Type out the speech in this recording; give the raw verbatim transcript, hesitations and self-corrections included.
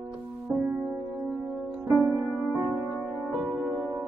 (no speech)